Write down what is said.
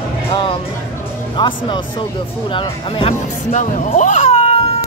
I smell so good food. I'm smelling. Oh!